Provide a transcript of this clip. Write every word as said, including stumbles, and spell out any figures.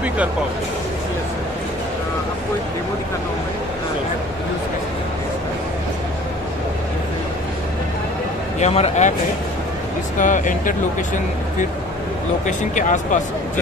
भी कर पाओगे। यस सर, आपको एक डेमो दिखाता हूँ मैं, ऐप यूज़ कैसे करते हैं इसका। ये हमारा ऐप है, इसका एंटर लोकेशन, फिर लोकेशन के आसपास।